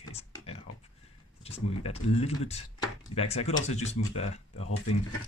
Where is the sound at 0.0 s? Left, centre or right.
Centre.